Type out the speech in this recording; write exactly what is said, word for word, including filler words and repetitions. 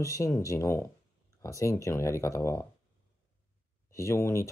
神事の選挙のやり方は非常に。